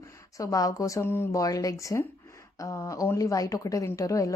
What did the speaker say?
So బావ కోసం boiled eggs, only white ఒకటే తింటారు, ఎల్లో.